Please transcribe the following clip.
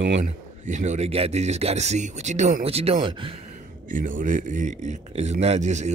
Doing? You know, they just got to see what you doing, what you doing. You know, it's not just.